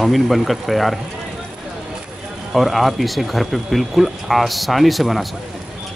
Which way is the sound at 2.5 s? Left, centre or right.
Centre.